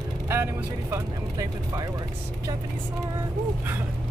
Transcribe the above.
And it was really fun, and we played with fireworks. Japanese summer! Woo!